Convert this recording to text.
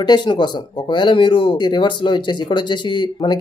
Rotation కోసం ఒకవేళ మీరు రివర్స్ లో వచ్చేసి ఇక్కడ వచ్చేసి మనకి.